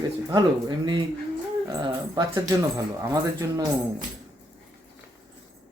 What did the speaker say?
ঠিক আছে, ভালো এমনি বাচ্চার জন্য ভালো, আমাদের জন্য।